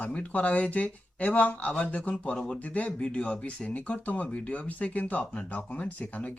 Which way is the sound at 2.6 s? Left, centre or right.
Left.